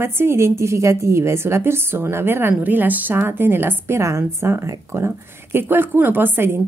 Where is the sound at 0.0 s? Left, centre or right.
Right.